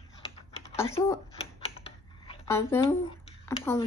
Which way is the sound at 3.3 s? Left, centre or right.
Centre.